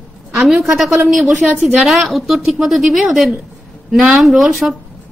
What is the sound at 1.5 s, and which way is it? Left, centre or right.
Speech, right.